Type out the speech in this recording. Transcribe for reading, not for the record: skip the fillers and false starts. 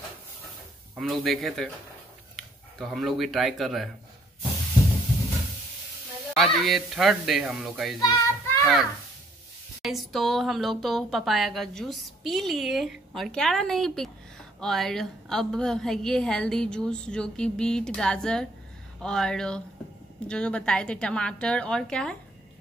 हम लोग देखे थे तो हम लोग भी ट्राई कर रहे हैं। आज ये थर्ड डे हम लोग का इस जूस का, थर्ड। तो हम लोग तो पपाया का जूस पी लिए और क्यारा नहीं पी। और अब है ये हेल्दी जूस जो कि बीट, गाजर और जो जो बताए थे टमाटर और क्या है।